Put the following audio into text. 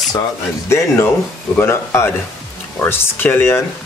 Salt, and then now we're gonna add our scallion.